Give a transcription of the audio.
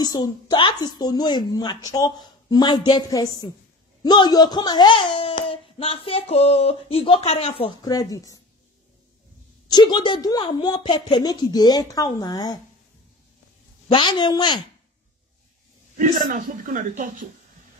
That is to know a mature minded person. No, you come and hey, na fake oh, you go carry am for credit. She go dey do am more pepper make e dey enter una eye. When. He said na small pikin una dey talk to.